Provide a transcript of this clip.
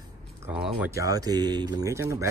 Còn ở ngoài chợ thì mình nghĩ chắc nó bẻ.